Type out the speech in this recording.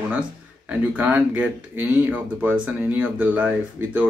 Bonus, and you can't get any of the person, any of the life without.